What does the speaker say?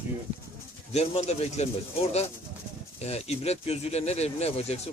Derman da beklenmez. Orada ibret gözüyle ne yapacaksın?